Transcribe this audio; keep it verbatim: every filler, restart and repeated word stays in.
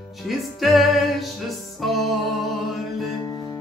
Síos deis sáile.